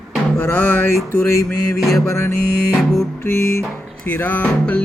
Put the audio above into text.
பராய்த்துறை மேவிய பரனே போற்றி. சிராப்பள்ளி.